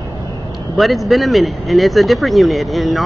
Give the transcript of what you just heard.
But it's been a minute, and it's a different unit, and